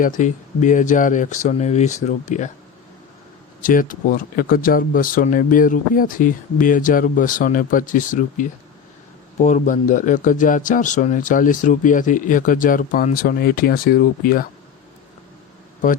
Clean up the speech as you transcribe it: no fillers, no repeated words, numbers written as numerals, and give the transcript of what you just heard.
રૂપિયાથી 2120 રૂપિયા. જેતપુર 1202 રૂપિયાથી 2225 રૂપિયા. પોરબંદર 1440 રૂપિયાથી 1588 રૂપિયા.